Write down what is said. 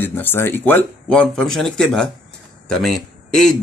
نفسها equal 1، فمش هنكتبها. تمام. 8.